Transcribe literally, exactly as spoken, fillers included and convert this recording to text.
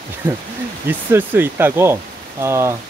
있을 수 있다고 어,